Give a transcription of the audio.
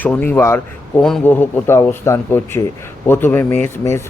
শনিবার কোন গ্রহ কোথায় অবস্থান করছে। প্রথমে মেষ। মেষ।